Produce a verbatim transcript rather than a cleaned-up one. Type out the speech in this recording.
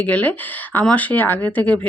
গেলে আমার সেই আগে থেকে।